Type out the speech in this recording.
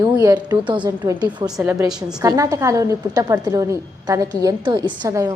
New year 2024 celebrations కర్ణాటకలోని పుట్టపర్తిలోని తనకి ఎంతో ఇష్టదైవం.